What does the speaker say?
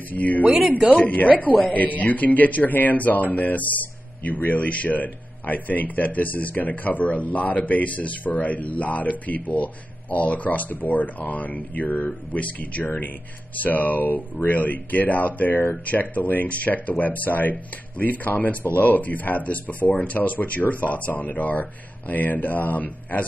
Way to go, Brickway. If you can get your hands on this, you really should. I think that this is going to cover a lot of bases for a lot of people all across the board on your whiskey journey. So really get out there, check the links, check the website, leave comments below if you've had this before and tell us what your thoughts on it are. And as